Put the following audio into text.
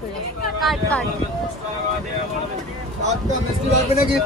কাট কাট। মিষ্টি লাগবে নাকি?